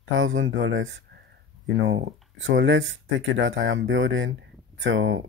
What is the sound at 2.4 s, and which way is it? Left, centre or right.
Speech, right.